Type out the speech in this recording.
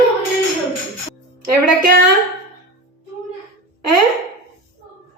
എവിടേക്കാ? ഏ?